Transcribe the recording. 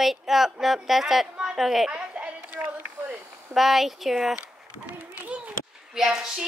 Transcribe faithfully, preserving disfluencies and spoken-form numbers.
Wait, oh, no, that's not. Okay. I have to edit through all this footage. Bye, Kira. We have cheese.